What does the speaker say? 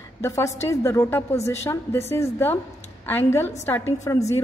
The first is the rota position. This is the angle starting from 0